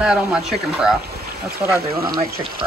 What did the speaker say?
That on my chicken fry. That's what I do when I make chicken fry.